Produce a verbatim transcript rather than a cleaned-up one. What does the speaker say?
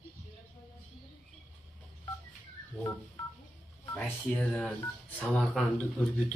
Bu Rossiyadan, Samarqandni Urgut.